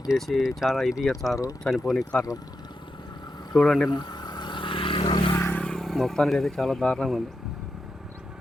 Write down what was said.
చేసి చాలా ఇది చేస్తారు చనిపోని కారణం. చూడండి, మొత్తానికి అయితే చాలా దారుణంగా ఉంది.